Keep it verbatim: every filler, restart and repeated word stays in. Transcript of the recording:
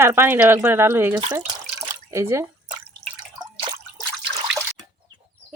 আর পানিটাও একবারে লাল হয়ে গেছে। এই যে।